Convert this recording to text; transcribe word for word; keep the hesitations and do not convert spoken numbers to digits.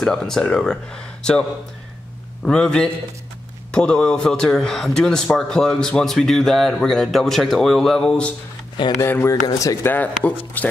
It up and set it over. So removed it, pulled the oil filter. I'm doing the spark plugs. Once we do that, we're gonna double check the oil levels, and then we're gonna take that, oops,